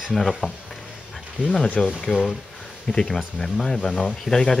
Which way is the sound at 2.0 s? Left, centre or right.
Left.